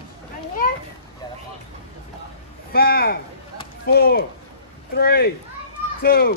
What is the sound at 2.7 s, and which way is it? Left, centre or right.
Speech, left.